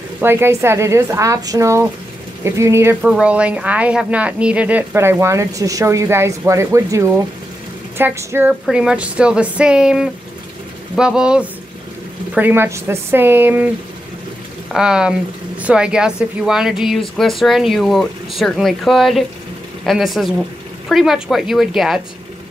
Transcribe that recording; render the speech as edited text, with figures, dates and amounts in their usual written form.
Like I said, it is optional if you need it for rolling. I have not needed it, but I wanted to show you guys what it would do. Texture, pretty much still the same. Bubbles, pretty much the same. So I guess if you wanted to use glycerin, you certainly could. And this is pretty much what you would get.